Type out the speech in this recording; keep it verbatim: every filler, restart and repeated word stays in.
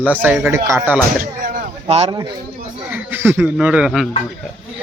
ಎಲ್ಲ ಸೈಡ್ ಕಡೆ ಕಾಟಲ್ಲ ಆದ್ರಿ. ಆರ್ನ ನೋಡ್ರಿ.